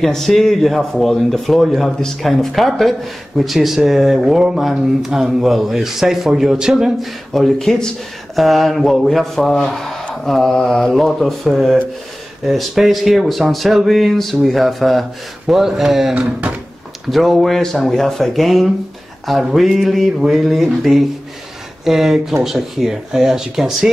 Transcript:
Can see you have, well, in the floor you have this kind of carpet, which is warm and well, it's safe for your children or your kids. And well, we have a lot of space here with some shelvings. We have drawers, and we have again a really, really big closet here. As you can see.